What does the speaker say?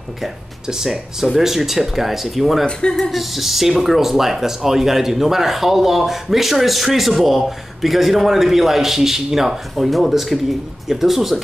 Okay, just saying. So there's your tip, guys. If you want to just save a girl's life, that's all you got to do. No matter how long, make sure it's traceable, because you don't want it to be like she, you know, oh, you know what this could be? If this was a